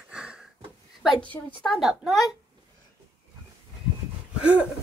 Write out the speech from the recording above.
Right, should we stand up now?